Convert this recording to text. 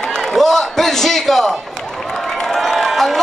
وبلجيكا.